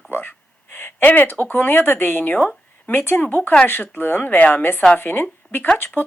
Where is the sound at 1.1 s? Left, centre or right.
Left.